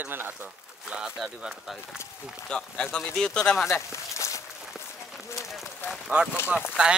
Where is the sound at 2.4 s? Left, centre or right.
Centre.